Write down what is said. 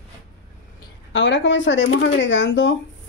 Ahora comenzaremos agregando